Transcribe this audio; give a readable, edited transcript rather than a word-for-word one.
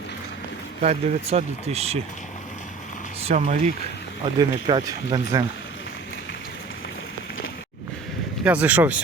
5900, 2007 рік, 1,5 бензин. Я зайшов.